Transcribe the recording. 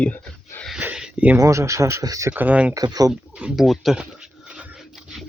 І може ще щось цікавеньке побути.